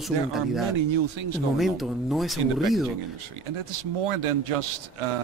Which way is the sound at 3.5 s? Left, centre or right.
Right.